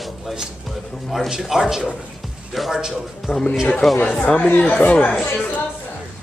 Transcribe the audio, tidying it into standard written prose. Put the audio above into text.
A place to put our children. They're our children. How many are colored? How many are colored?